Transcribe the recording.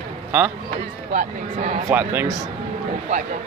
Huh? I use flat things. Flat things? Flat girl.